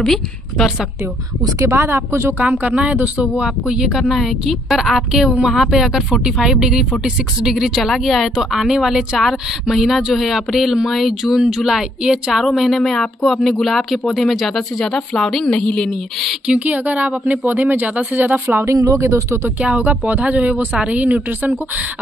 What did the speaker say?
भी कर सकते हो। उसके बाद आपको जो काम करना है दोस्तों वो आपको ये करना है कि अगर आपके वहाँ पे अगर 45 डिग्री 46 डिग्री चला गया है तो आने वाले 4 महीना जो है अप्रैल, मई, जून, जुलाई, ये चारों महीने में आपको अपने गुलाब के पौधे में ज़्यादा से ज़्यादा फ्लावरिंग नहीं लेनी है। क्योंकि अगर आप अपने पौधे में ज़्यादा से ज़्यादा फ्लावरिंग लोगे दोस्तों तो क्या होगा, पौधा जो है वो सारे ही न्यूट्रिशन को